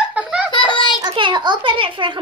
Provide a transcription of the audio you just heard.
Okay, open it for.